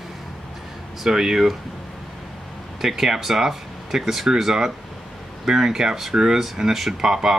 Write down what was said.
So you take caps off, take the screws out, bearing cap screws, and this should pop off.